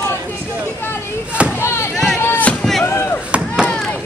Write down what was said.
You got it, you got it.